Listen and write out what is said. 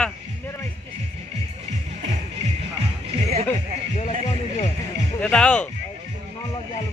यता हो।